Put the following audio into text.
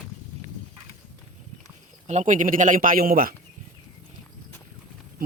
Alam ko, hindi mo dinala yung payong mo ba?